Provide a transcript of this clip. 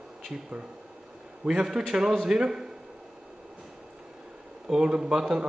cheaper. We have two channels here. All the buttons